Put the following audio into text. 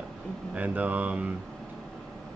And